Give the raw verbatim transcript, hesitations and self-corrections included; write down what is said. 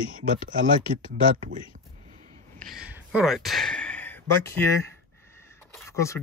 But I like it that way. All right, back here, of course, we